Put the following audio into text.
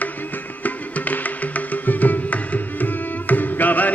(no speech)